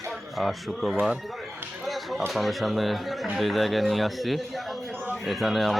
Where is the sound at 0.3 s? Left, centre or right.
Centre.